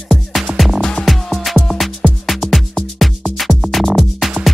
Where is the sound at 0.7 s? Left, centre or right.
Centre.